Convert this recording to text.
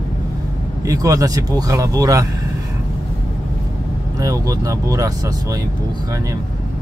I kod nas je puhala bura, neugodna bura sa svojim puhanjem.